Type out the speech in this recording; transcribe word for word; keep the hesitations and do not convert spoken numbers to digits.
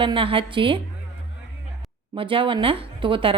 ಹಚ್ಚಿ ಮಜಾವನ್ನು ತಗೋತಾರೆ.